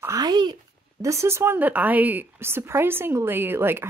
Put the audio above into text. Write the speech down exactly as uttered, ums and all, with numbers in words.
I, this is one that I surprisingly, like,